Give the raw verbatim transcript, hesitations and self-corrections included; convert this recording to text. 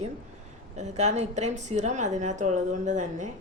കാരണം ഇത്രയും സിറം അതിനകത്തുള്ളത് കൊണ്ട് തന്നെ.